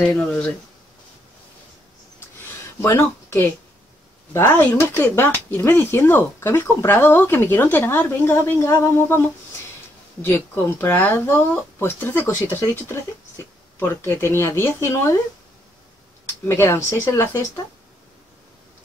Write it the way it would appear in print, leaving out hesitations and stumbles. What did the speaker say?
No lo sé. Bueno, que va, irme diciendo que habéis comprado, que me quiero enterar. Venga, venga, vamos, vamos. Yo he comprado, pues 13 cositas. ¿He dicho 13? Sí, porque tenía 19. Me quedan 6 en la cesta.